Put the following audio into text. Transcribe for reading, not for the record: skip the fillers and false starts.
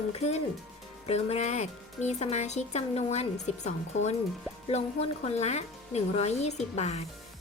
ขึ้น เริ่มแรกมีสมาชิกจำนวน 12 คน ลงหุ้นคนละ 120 บาท